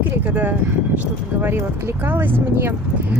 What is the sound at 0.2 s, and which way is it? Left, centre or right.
Speech, right.